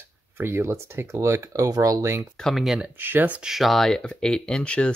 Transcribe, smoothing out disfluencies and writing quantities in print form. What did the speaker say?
For you, let's take a look. Overall length coming in just shy of 8 inches.